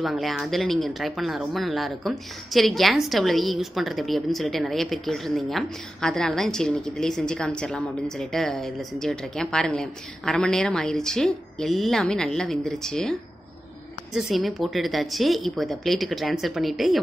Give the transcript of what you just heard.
சொல்லுவாங்களே, அதில் நீங்கள் ட்ரை பண்ணலாம், ரொம்ப நல்லாயிருக்கும். சரி, கேஸ் ஸ்டவ்வில் யூஸ் பண்ணுறது எப்படி அப்படின்னு சொல்லிட்டு நிறைய பேர் கேட்டிருந்தீங்க. அதனால தான் சரி இன்றைக்கி இதிலே செஞ்சு காமிச்சிடலாம் அப்படின்னு சொல்லிட்டு இதில் செஞ்சுக்கிட்டு இருக்கேன். பாருங்களேன், அரை மணி நேரம் ஆயிடுச்சு, எல்லாமே நல்லா வெந்துருச்சு. பீசஸையுமே போட்டு எடுத்தாச்சு. இப்போ இதை பிளேட்டுக்கு ட்ரான்ஸ்ஃபர் பண்ணிவிட்டு.